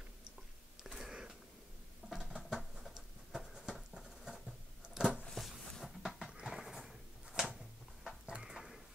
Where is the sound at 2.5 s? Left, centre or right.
Centre.